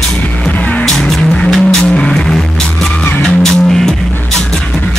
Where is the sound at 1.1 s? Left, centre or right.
Centre.